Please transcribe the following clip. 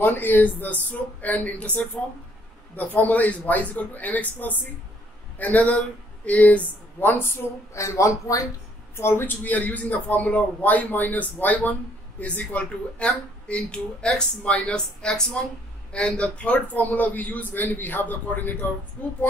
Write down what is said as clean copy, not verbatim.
One is the slope and intercept form. The formula is y is equal to mx plus c. Another is one slope and one point, for which we are using the formula y minus y1 is equal to m into x minus x1. And the third formula we use when we have the coordinate of 2 points.